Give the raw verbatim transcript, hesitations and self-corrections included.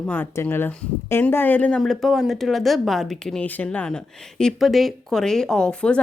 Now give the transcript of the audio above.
മാറ്റങ്ങൾ. എന്തായാലും നമ്മളിപ്പോൾ വന്നിട്ടുള്ളത് ബാർബിക്യൂ നേഷനിലാണ്. ഇപ്പോൾ ദേ കുറേ ഓഫേഴ്സ്.